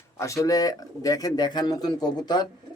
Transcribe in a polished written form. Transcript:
আসলে দেখেন, দেখার মতন কবুতর।